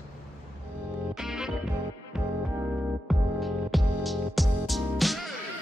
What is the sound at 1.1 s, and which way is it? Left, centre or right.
Music, centre.